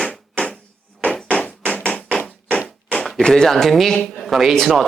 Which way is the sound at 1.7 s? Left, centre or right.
Left.